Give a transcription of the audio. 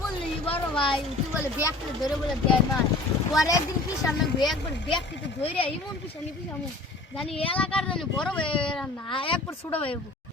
বললি বড় ভাই, তুই বলে ব্যাগটা ধরে বলে দেয় না। পরে একদিন পিসানো ঘুরে একবার ব্যাগটি তো ধরে এমন পিসানি পিসামু জানি এলাকার জানি বড় ভাই না একবার ছোট ভাই।